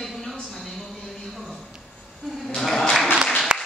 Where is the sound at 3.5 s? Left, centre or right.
Centre.